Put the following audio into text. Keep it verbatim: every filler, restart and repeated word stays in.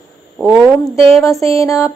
Om Devasena.